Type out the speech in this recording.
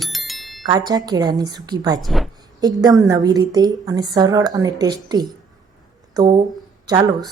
કાચા કેળાની સૂકી ભાજી એકદમ નવી રીતે અને સરળ અને ટેસ્ટી. તો ચાલો.